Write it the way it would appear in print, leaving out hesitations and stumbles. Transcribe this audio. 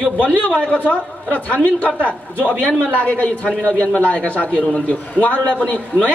यो बलियो भएको छ र छानबिनकर्ता जो अभियानमा लागेका, यो छानबिन अभियानमा लागेका साथीहरू हुनुहुन्थ्यो, उहाँहरूलाई पनि नयाँ।